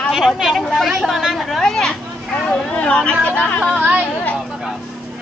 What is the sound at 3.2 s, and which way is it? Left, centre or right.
Speech, left.